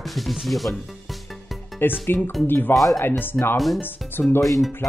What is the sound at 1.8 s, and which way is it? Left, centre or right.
Speech, left.